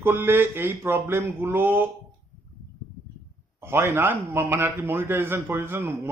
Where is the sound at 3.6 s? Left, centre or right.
Right.